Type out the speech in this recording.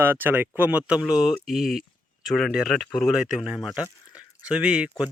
చాలా ఎక్కువ మొత్తంలో ఈ చూడండి ఎర్రటి పురుగులు అయితే ఉన్నాయన్నమాట. సో ఇవి.